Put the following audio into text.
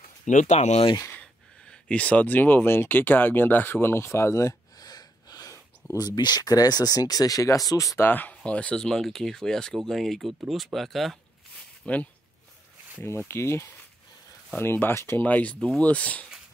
Meu tamanho. E só desenvolvendo. O que que a aguinha da chuva não faz, né? Os bichos crescem assim que você chega a assustar. Ó, essas mangas aqui foi essa que eu ganhei, que eu trouxe pra cá. Tá vendo? Tem uma aqui. Ali embaixo tem mais duas.